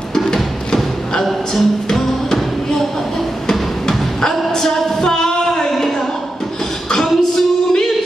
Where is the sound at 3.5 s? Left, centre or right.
Centre.